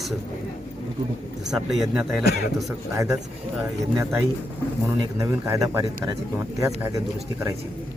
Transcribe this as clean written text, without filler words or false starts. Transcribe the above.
जसं आपल्या यज्ञाताईला झालं तसं कायदाच यज्ञाताई म्हणून एक नवीन कायदा पारित करायचा किंवा त्याच कायद्यात दुरुस्ती करायची.